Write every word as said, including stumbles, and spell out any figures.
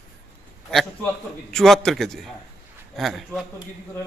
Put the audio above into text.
একশো চুয়াত্তর কেজি। চুয়াত্তর কেজি। হ্যাঁ, চুয়াত্তর কেজি করে।